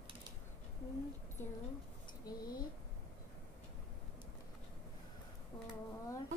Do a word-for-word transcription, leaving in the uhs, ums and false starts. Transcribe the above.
One, two, three, four.